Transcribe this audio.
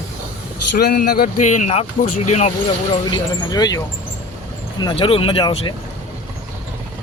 સુરેન્દ્રનગરથી નાગપુર સુધીનો પૂરેપૂરો વિડીયો તમે જોઈજો, તમને જરૂર મજા આવશે.